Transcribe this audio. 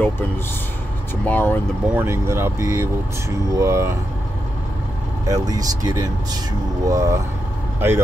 Opens tomorrow in the morning, then I'll be able to at least get into Idaho.